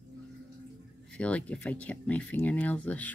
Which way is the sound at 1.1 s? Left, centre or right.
Centre.